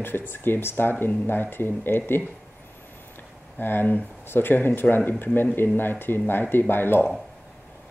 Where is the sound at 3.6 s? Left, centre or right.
Left.